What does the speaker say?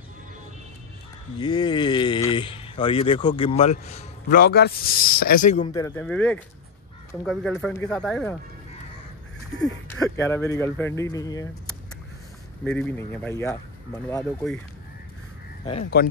ये और ये देखो गिम्बल, ब्लॉगर्स ऐसे ही घूमते रहते हैं। विवेक तुम कभी गर्लफ्रेंड के साथ आए हो यहाँ? कह रहा मेरी गर्लफ्रेंड ही नहीं है। मेरी भी नहीं है भैया, बनवा दो कोई है।